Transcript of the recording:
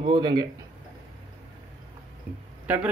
போகுதுங்க.